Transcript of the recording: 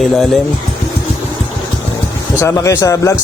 Ilalim. Kasama kayo sa vlog.